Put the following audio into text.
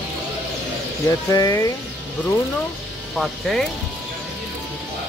Y este es Bruno Pastel.